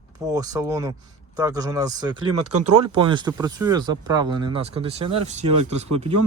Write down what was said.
По салону також у нас клімат-контроль повністю працює, заправлений у нас кондиціонер, всі електросклопідйомники.